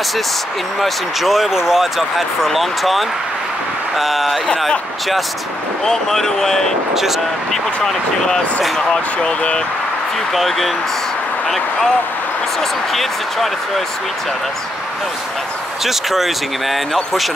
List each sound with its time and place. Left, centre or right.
0.7 s speech: centre
8.7 s speech: centre
10.3 s speech: centre
12.9 s speech: centre
15.8 s speech: centre